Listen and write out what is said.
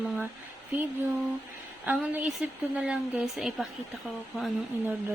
Mga video. Ang naisip ko na lang guys ay ipakita ko kung anong in-order.